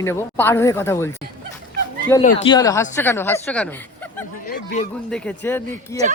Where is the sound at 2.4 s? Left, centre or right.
Centre.